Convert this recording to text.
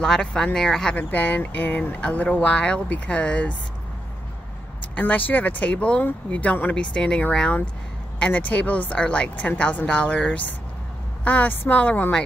A lot of fun there. I haven't been in a little while because unless you have a table, you don't want to be standing around. And the tables are like $10,000. A smaller one might